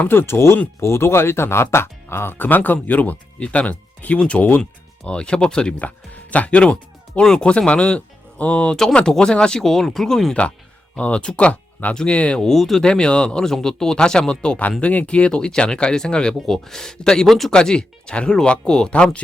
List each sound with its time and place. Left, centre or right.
0.1 s speech: left
5.0 s speech: centre
6.3 s speech: left
8.7 s speech: centre
11.0 s speech: left
12.4 s speech: centre
12.8 s speech: centre
17.5 s speech: centre